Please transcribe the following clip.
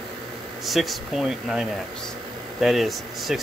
6.9 amps. That is 6